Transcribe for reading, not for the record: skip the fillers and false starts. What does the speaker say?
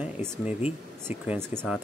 इसमें भी सीक्वेंस के साथ।